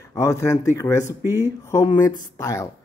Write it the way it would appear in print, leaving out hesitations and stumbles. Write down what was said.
Authentic recipe, homemade style.